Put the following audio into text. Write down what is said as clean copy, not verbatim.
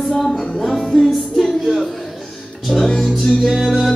My love is still joined together.